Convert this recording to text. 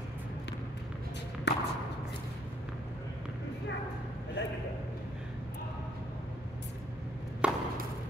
I like it.